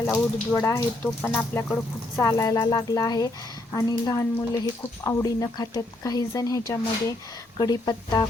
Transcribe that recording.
उडीदवडा आहे तो पण आपल्याकडं खूप चालायला लागला आहे आणि लहान मुलं हे खूप आवडीनं खातात. काही जण ह्याच्यामध्ये कढीपत्ता.